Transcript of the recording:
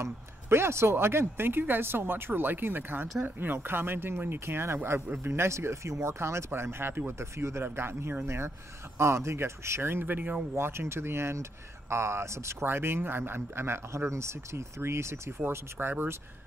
But yeah, so again, thank you guys so much for liking the content, you know, commenting when you can. It'd be nice to get a few more comments, but I'm happy with the few that I've gotten here and there. Thank you guys for sharing the video, watching to the end, subscribing. I'm at 163, 64 subscribers.